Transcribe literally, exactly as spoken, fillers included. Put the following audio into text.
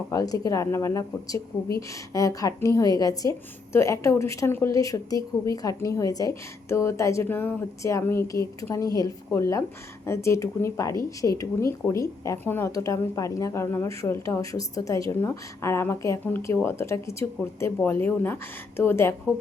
সকাল থেকে রান্নাবান্না করছে, খুবই খাটনি হয়ে গেছে। তো একটা অনুষ্ঠান করলে সত্যিই খুবই খাটনি হয়ে যায়। তো তাই জন্য হচ্ছে আমি কি একটুখানি হেল্প করলাম, যেটুকুনি পারি সেইটুকুনি করি। এখন অতটা আমি পারি না, কারণ আমার শরীরটা অসুস্থ, তাই জন্য। আর আমাকে এখন কেউ অতটা কিছু করতে বলেও না। তো দেখো।